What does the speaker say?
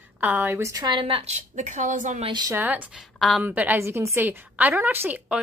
I was trying to match the colors on my shirt, but as you can see, I don't actually